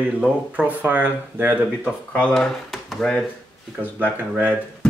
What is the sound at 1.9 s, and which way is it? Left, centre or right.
Speech, centre.